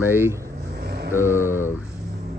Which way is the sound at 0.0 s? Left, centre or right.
Centre.